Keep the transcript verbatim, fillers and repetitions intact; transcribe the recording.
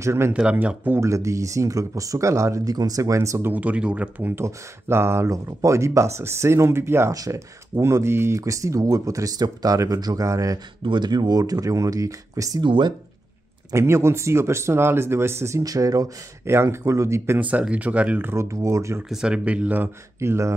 Leggermente la mia pool di sincro che posso calare, di conseguenza ho dovuto ridurre appunto la loro. Poi di base, se non vi piace uno di questi due, potreste optare per giocare due Drill Warrior e uno di questi due. Il mio consiglio personale, se devo essere sincero, è anche quello di pensare di giocare il Road Warrior, che sarebbe il, il